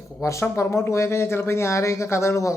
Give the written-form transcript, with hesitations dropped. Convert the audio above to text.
വർഷം പുറമോട്ട് പോയി കഴിഞ്ഞാൽ ചിലപ്പോൾ ഇനി ആരെയൊക്കെ കഥകൾ.